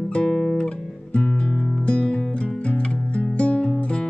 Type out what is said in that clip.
(no speech)